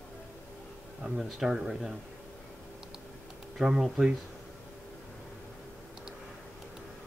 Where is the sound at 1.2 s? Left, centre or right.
Centre.